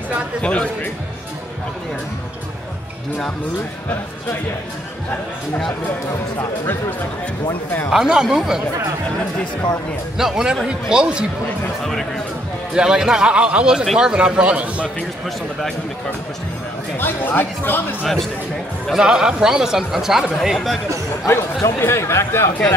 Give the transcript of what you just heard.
Close it. Right there. Do not move. Do not move. No, stop. It's one foul. I'm not moving. You just carved in. No, whenever he closed, he put it. I would agree with him. Yeah, like, no, I wasn't carving, I promise. My fingers pushed on the back of him, the carver pushed him down. Okay, well, I just I understand. Okay. No, I promise, I'm trying to behave. Don't behave, act out. Okay.